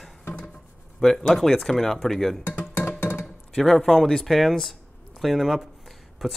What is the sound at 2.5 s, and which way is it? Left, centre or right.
Music, left.